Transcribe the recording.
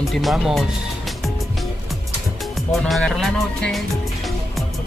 Continuamos. Bueno, nos agarró la noche.